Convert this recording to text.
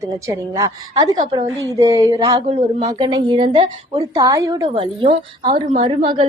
சரிங்களா? அதுக்கப்புறம் வந்து இது ராகுல் ஒரு மகனை இழந்த ஒரு தாயோட வலியும் அவர் மருமகள்.